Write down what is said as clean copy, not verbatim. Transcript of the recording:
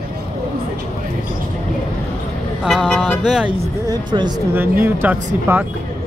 There is the entrance to the new taxi park.